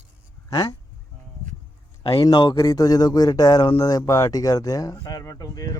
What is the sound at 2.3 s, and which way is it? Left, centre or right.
Speech, left.